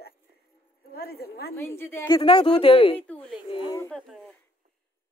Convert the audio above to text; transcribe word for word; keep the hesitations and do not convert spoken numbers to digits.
कितना दूध है?